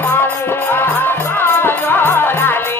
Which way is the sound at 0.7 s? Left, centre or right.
Left.